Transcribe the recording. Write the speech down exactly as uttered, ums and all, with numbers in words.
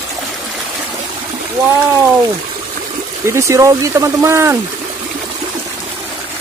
Wow, ini si Rogi teman-teman.